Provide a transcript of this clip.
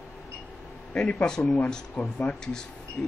Any person who wants to convert his